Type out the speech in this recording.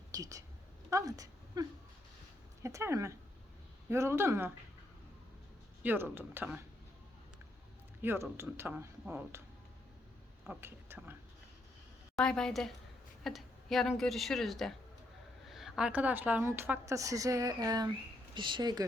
Git. Al hadi. Hı. Yeter mi? Yoruldun mu? Yoruldum, tamam. Yoruldun, tamam. Oldu. Okey, tamam. Bay bay de. Hadi yarın görüşürüz de. Arkadaşlar, mutfakta size bir şey göstereyim.